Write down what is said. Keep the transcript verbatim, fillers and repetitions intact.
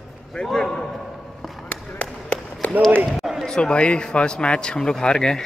सो भाई first match हम लोग हार गए।